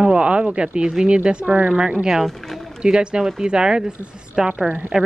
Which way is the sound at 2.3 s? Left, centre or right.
Centre.